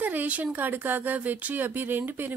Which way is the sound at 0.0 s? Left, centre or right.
Right.